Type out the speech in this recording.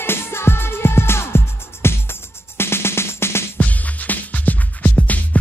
Desire.